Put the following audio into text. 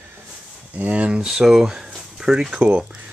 And so, pretty cool.